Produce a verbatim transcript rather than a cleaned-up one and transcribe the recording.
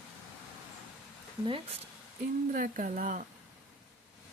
Next, Indrakala.